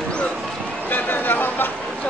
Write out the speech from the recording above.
对对对，